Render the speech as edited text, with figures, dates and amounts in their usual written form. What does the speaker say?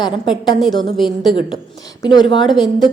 കാരണം പെട്ടെന്ന് ഇതൊന്ന് വെന്ത് കിട്ടും. പിന്നെ ഒരുപാട് വെന്ത്